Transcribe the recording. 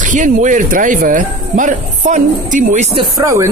Geen mooier druiwe, maar van die mooiste vrouens.